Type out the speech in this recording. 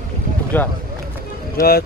Ҳуҷҷат. Ҳуҷҷат.